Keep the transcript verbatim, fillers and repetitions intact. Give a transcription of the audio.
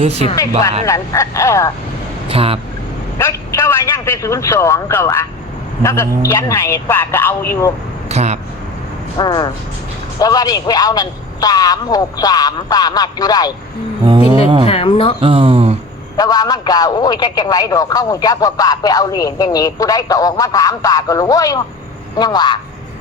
สิบ ไม่ บาท ฝันนั่นเออ ครับ เขาเขาว่ายังแต่ศูนย์สองก็ว่าแล้วก็เขียนให้ป้าก็เอาอยู่ ครับ อืมแต่ว่าเด็กไปเอานั่นสามหกสามป้ามักอยู่ได้ อ๋อ เป็นเลขหามเนาะ เออ แต่ว่ามันก็โอ้ยจักจังไรดอกเขาหูจักว่าป้าไปเอาเหรียญกันนี่ผู้ใดก็ออกมาถามป้าก็รู้โอ้ยยังว่า